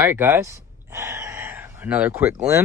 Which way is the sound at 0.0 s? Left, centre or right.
Centre.